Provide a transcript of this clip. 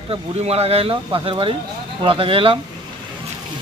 একটা বুড়ি মারা গেল পাশের বাড়ি, পোড়াতে গেলাম।